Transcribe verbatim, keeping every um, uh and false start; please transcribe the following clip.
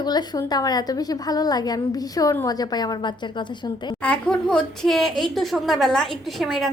এগুলো শুনতে আমার এত বেশি ভালো লাগে, আমি ভীষণ মজা পাই আমার বাচ্চার কথা শুনতে। এখন হচ্ছে এই তো সন্ধ্যাবেলা একটু সেমাই।